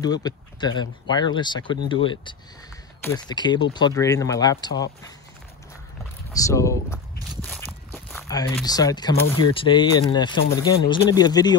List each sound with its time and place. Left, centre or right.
0.0 s speech: centre
6.4 s speech: centre
7.4 s walk: centre
8.6 s speech: centre